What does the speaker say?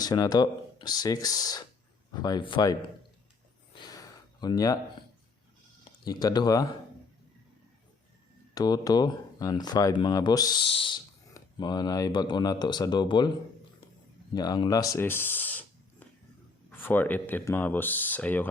Na to 6 5 5. Unya ikaduha 2 2 and 5, mga boss. Mao na bag-o nato sa double. Nya ang last is 488, mga boss. Ayo.